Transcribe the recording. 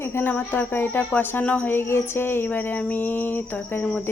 এখানে আমার তরকারিটা কষানো হয়ে গিয়েছে। এবারে আমি তরকারির মধ্যে